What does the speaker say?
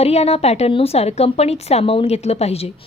हरियाणा पॅटर्ननुसार कंपनीत सामावून घेतलं पाहिजे.